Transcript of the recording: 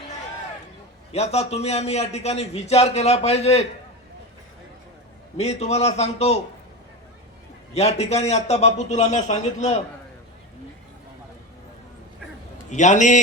याचा तुम्ही आम्ही या ठिकाणी विचार केला पाहिजे. मी तुम्हाला सांगतो, या ठिकाणी आता बापू तुला मी सांगितलं, यांनी.